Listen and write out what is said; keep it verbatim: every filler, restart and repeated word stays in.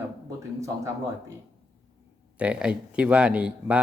บ่ถึงสองสามร้อยปี แต่ไอ้ที่ว่านี่บ้าน